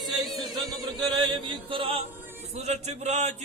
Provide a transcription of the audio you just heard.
И священнопротоиерея Виктора, служащих братию.